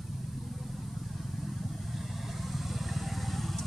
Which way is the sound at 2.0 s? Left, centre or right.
Centre.